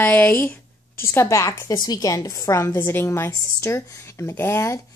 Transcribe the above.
I just got back this weekend from visiting my sister and my dad.